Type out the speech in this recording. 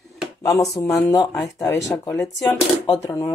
Vamos sumando a esta bella colección otro nuevo.